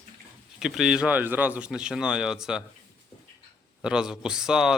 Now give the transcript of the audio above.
Тільки приїжджаєш, зразу ж починає оце. Зразу кусати.